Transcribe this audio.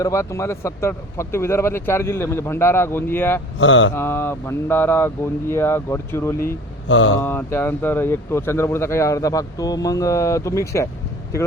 विदर्भात तुम्हाला 70, फक्त विदर्भातले चार जिल्हे म्हणजे भंडारा, गोंदिया, भंडारा, गोंदिया, गडचिरोली, त्यानंतर एक तो चंद्रपूरचा काही अर्धा भाग, तो मग तो मिक्स आहे. तिकडे.